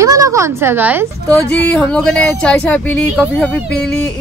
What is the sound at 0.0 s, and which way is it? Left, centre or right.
A woman's voice, centre.